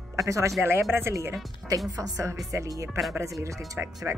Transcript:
A personagem dela é brasileira. Tem um fanservice ali para brasileiros que você vai.